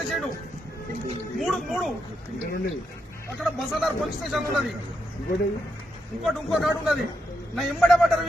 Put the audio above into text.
చేసిండు. 3 3 అక్కడ బసనార్ police station ఉన్నది, ఇంకో కాడు ఉన్నది. నా ఎంబడబడ్డారు.